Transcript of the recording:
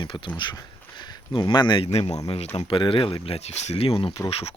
Тому що, ну, в мене й нема. Ми вже там перерили, блядь, і в селі воно прошу в.